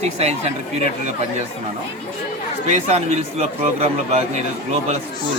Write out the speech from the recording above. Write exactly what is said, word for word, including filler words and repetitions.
Science centre క్యూరేటర్గా పనిచేస్తున్నాను. Space on వీల్స్లో ప్రోగ్రాంలో భాగంగా ఈరోజు గ్లోబల్ స్కూల్.